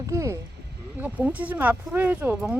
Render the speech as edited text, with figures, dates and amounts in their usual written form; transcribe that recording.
여기 이거 봉지 좀 앞으로 해줘.